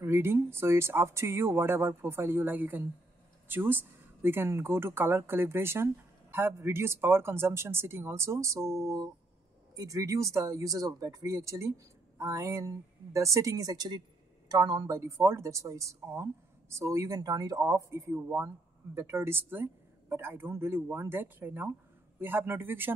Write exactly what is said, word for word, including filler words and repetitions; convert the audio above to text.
Reading. So it's up to you, whatever profile you like, you can choose. We can go to color calibration, have reduced power consumption setting also, so it reduces the usage of battery actually, uh, and the setting is actually turned on by default, that's why it's on. So you can turn it off if you want better display, but I don't really want that right now. We have notification.